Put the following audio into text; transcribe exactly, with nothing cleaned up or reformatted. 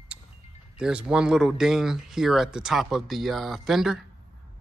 There's one little ding here at the top of the uh, fender.